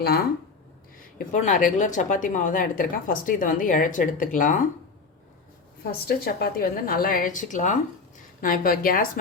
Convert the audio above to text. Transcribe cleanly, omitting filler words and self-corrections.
இப்போ நான் ரெகுலர் சப்பாத்தி மாவு தான் எடுத்திருக்கேன். ஃபஸ்ட்டு இதை வந்து இழைச்சி எடுத்துக்கலாம். ஃபஸ்ட்டு சப்பாத்தி வந்து நல்லா இழைச்சிக்கலாம். நான் இப்போ கேஸ்